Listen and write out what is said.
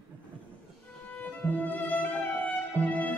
(no speech)